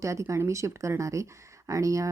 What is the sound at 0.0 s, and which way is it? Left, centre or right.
Speech, right.